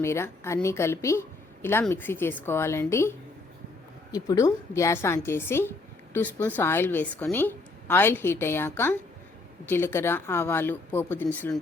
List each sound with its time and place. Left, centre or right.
0.0 s a woman's voice: centre